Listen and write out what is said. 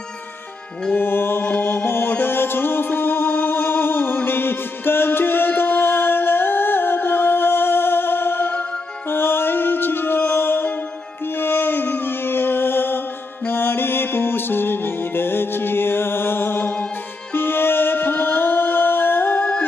我默默的祝福你，感觉到了吗？海角天涯，哪里不是你的家？别怕。